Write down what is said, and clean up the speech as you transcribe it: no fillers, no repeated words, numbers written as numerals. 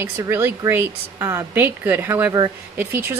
Makes a really great baked good. However, it features